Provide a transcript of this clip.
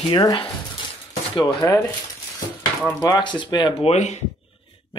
Here, let's go ahead, unbox this bad boy.